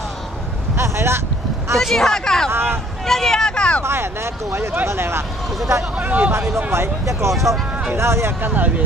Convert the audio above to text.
啊，係啦，跟住下球，跟住下球。巴人咧個位就做得靚啦，佢識得醫翻啲窿位，一個縮，其他嗰啲啊跟裏邊。